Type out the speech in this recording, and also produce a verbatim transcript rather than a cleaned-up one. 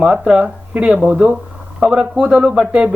ಮಾತ್ರ ಹಿಡಿಯಬಹುದು. ಅವರ ಕೂದಲು, ಬಟ್ಟೆ.